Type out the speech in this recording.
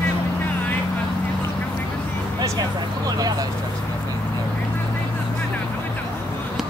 Let's go, Frank. Come on now.